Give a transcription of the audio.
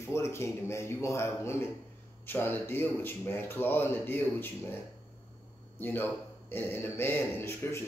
For the kingdom, man, you gonna have women trying to deal with you, man, clawing to deal with you, man. You know, and the man in the scripture.